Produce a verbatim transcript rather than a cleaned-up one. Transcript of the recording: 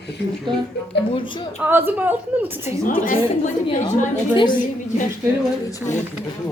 Burada Burcu Ağzımı altında mı tutayım? Bizim odaya, bizim odaya bir girişleri var.